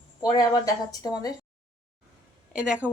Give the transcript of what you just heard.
পরে আবার দেখাচ্ছি তোমাদের। এ দেখো।